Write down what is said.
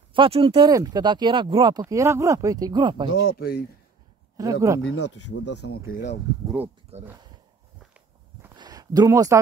Faci un teren, că dacă era groapă, că era groapă, uite, e groapă aici. Da, pe era combinatul și vă dați seama că erau gropi care... Drumul ăsta.